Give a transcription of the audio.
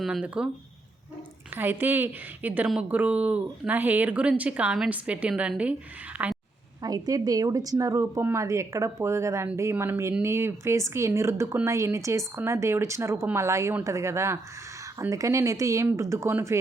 అందుకు అయితే ఇద్దరు ముగ్గురు నా హెయిర్ గురించి కామెంట్స్ పెట్టిండ్రండి. అయితే దేవుడిచ్చిన రూపం అది ఎక్కడ పోదు కదండి. మనం ఎన్ని ఫేస్కి ఎన్ని రుద్దుకున్నా ఎన్ని చేసుకున్నా దేవుడిచ్చిన రూపం అలాగే ఉంటుంది కదా. అందుకని నేనైతే ఏం రుద్దుకోను.